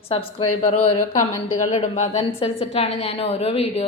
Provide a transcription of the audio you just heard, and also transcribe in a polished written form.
Subscriber ഓരോ കമൻറ്റുകൾ ഇടുമ്പോൾ അതനുസരിച്ചിട്ടാണ് ഞാൻ ഓരോ വീഡിയോ.